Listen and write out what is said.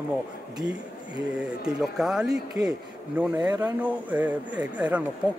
Dei locali che non erano poco.